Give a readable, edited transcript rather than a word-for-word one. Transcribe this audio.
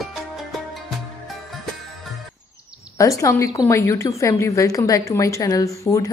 अस्सलाम वालेकुम my YouTube family, welcome back to my channel Food।